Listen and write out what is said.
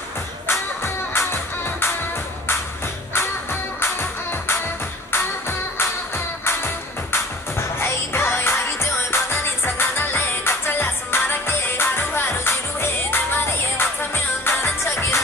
Hey boy, how you doing? 뻔한 인사 난 할래. 딱 잘라서 말할게. 하루하루 지루해. 내 말 이해 못하면 나는 척이라.